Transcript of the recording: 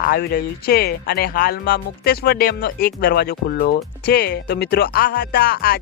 આવી રહ્યું છે અને હાલમાં મુક્તેશ્વર ડેમનો એક દરવાજો ખુલ્લો છે. તો મિત્રો, આ હતા.